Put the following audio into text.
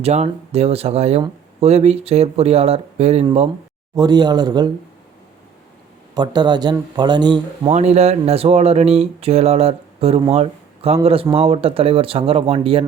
John Devasahayam, உதவி செயற்பொறியாளர் பேரின்பம், பொறியாளர்கள் பட்டராஜன், பழனி, மாநில நெசவாளரணி செயலாளர் பெருமாள், காங்கிரஸ் மாவட்ட தலைவர் சங்கரபாண்டியன்.